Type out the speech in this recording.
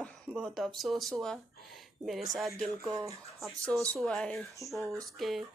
बहुत अफसोस हुआ। मेरे साथ जिनको अफसोस हुआ है वो उसके।